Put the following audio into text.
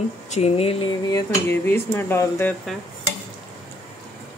चीनी ली हुई है तो ये भी इसमें डाल देते हैं।